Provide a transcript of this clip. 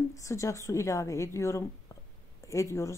Sıcak su ilave ediyoruz.